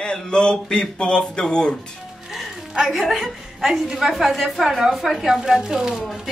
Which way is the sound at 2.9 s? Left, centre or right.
Centre.